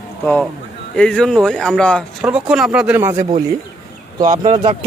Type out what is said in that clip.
তো এই জন্যই আমরা সর্বক্ষণ আপনাদের মাঝে বলি, তো আপনারা যা।